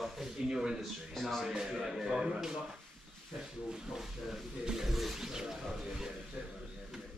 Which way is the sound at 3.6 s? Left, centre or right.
Centre.